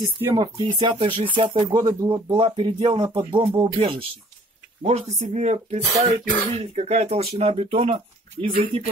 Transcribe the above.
Система в 50-е, 60-е годы была переделана под бомбоубежище. Можете себе представить и увидеть, какая толщина бетона, и зайти.